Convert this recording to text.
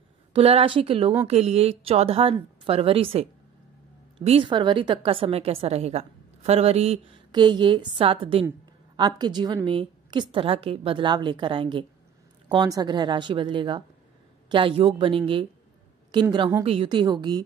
तुला राशि के लोगों के लिए 14 फरवरी से 20 फरवरी तक का समय कैसा रहेगा? फरवरी के ये 7 दिन आपके जीवन में किस तरह के बदलाव लेकर आएंगे? कौन सा ग्रह राशि बदलेगा? क्या योग बनेंगे? किन ग्रहों की युति होगी?